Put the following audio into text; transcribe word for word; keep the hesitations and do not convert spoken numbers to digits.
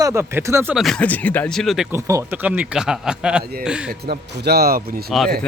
나 베트남 사람까지 난실로 데리고 오면 어떡합니까? 아, 예, 베트남 부자분이신데. 아, 베트남.